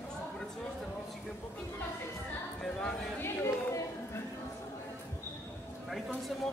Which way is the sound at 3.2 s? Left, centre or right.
Left.